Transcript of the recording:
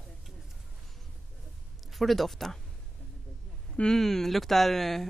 Får du dofta. Mm, luktar.